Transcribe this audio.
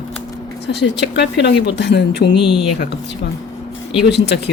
사실 책갈피라기보다는 종이에 가깝지만 이거 진짜 귀여워.